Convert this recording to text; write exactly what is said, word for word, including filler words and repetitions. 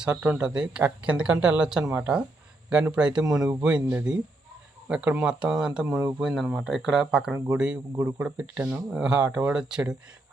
Resort ఉంటుంది. కిందకంటే వెళ్ళొచ్చు అనమాట. కానీ ఇప్పుడైతే మునిగిపోయింది అది. ఇక్కడ మొత్తం అంతా మునిగిపోయింది అనమాట. ఇక్కడ పక్కన గుడి గుడి కూడా పెట్టాను. ఆటో వాడు వచ్చాడు.